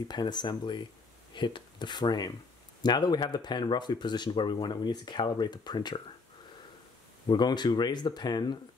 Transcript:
Pen assembly hit the frame. Now that we have the pen roughly positioned where we want it, we need to calibrate the printer. We're going to raise the pen.